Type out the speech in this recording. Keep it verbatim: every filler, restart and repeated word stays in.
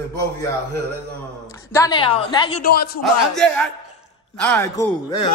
Both of y'all here. Let's um. Donnell, now you doing too much. I, I'm just, I, all right, cool. Yeah.